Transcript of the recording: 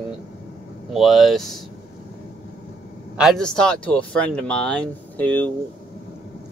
Was I just talked to a friend of mine who